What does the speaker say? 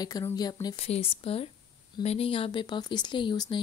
करूँगी अपने फेस पर। मैंने यहाँ पे पफ इसलिए यूज़ नहीं।